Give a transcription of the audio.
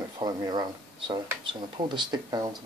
It following me around. So I'm just going to pull the stick down to